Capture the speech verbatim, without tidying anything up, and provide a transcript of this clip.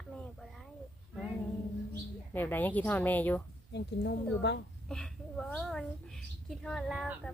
แม่บ่ได้ อืมแบบใดยังคิดฮอดแม่อยู่ ยังกินนมอยู่บ้าง บ่มันคิดฮอดลาวกับ